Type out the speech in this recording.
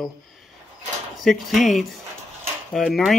16th, 9